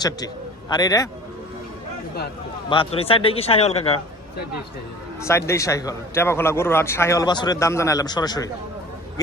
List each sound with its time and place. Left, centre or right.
0.7 s a man's voice: centre
2.6 s a man's voice: centre
5.2 s a man's voice: centre